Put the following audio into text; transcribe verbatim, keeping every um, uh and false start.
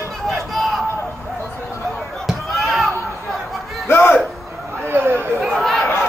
Не!